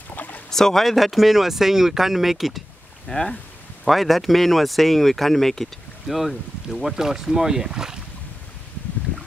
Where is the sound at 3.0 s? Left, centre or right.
Centre.